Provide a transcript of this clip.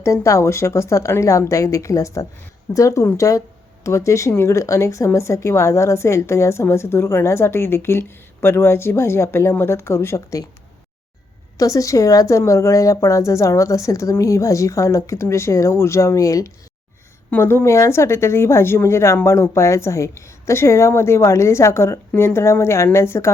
अत्यंत आवश्यक असतात आणि लाभदायक देखील असतात. जर तुमच्या त्वचेशी निगडीत अनेक समस्या किंवा आजार असेल तर या समस्या दूर करण्यासाठी देखील पडवळाची भाजी आपल्याला मदत करू शकते. तसेच शरीरात जर मरगळलेलापणा जर जाणवत असेल तर तुम्ही ही भाजी खा, नक्की तुमच्या शरीराला ऊर्जा मिळेल. मधुमेहांसाठी तर ही भाजी म्हणजे रामबाण उपायच आहे. तर शरीरामध्ये वाढलेली साखर नियंत्रणामध्ये आणण्याचं काम.